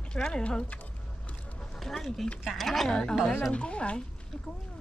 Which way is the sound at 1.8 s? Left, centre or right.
Centre.